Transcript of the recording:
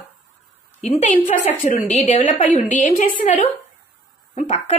ఇంత ఇన్ఫ్రాస్ట్రక్చర్ ఉండి, డెవలప్ అయ్యి ఉండి ఏం చేస్తున్నారు? పక్క